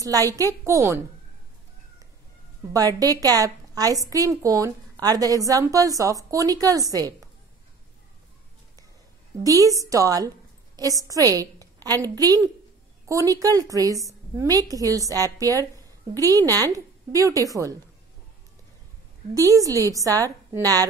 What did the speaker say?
Like a cone. Birthday cap, ice cream cone are the examples of conical shape. These tall, straight and green conical trees make hills appear green and beautiful. These leaves are narrow.